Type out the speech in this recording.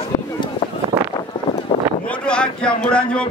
Mũndũ akĩamũra nyũmba.